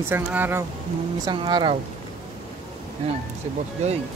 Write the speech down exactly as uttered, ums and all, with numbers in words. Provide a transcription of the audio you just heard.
Isang araw, nung isang araw. Yan, si Boss Joy.